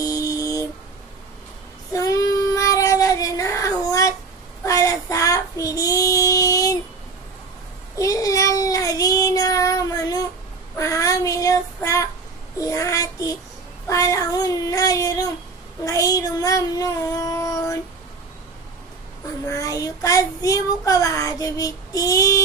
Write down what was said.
ثم رددناه أسفل سافلين إلا الذين آمنوا وعملوا الصالحات فلهم أجر غير ممنون. وما يكذبك بعد بالدين.